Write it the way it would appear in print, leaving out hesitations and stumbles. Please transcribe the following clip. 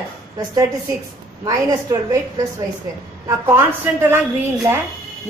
Plus 36 minus 12y plus y square. நான் constant எல்லாம் க்ரீனில்.